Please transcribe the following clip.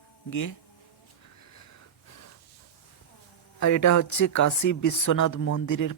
গিয়ে। আর এটা হচ্ছে কাশী বিশ্বনাথ মন্দিরের।